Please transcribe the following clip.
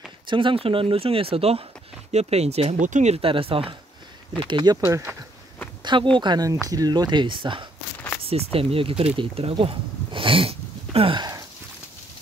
정상순환로 중에서도 옆에 이제 모퉁이를 따라서 이렇게 옆을 타고 가는 길로 되어 있어. 시스템이 여기 그래 되어 있더라고.